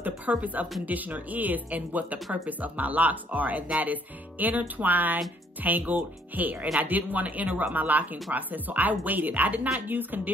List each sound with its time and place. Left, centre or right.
0.0 s speech: right